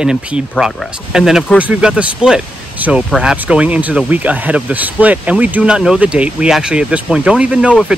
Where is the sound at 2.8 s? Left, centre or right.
Right.